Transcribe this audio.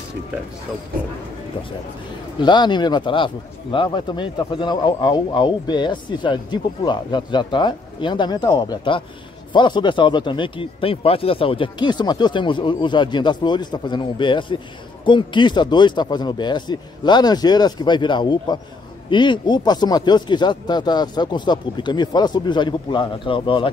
Cidade de São Paulo. Tá certo. Lá em Emiliano Matarazzo, lá vai também estar fazendo a UBS Jardim Popular. Já está em andamento a obra, tá? Fala sobre essa obra também, que tem parte da saúde. Aqui em São Mateus temos o Jardim das Flores, está fazendo um UBS. Conquista 2 está fazendo UBS. Laranjeiras, que vai virar UPA. E UPA São Mateus, que já está saiu consulta pública. Me fala sobre o Jardim Popular, aquela obra lá.